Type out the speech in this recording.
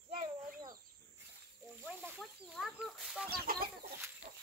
E aí, galerinha, eu vou ainda continuar com as nossas.